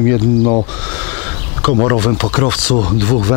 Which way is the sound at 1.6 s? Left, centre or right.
Centre.